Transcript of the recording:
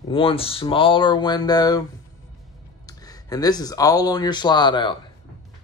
One smaller window. And this is all on your slide out.